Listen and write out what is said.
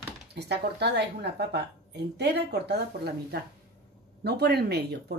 Está cortada, es una papa entera cortada por la mitad, no por el medio, por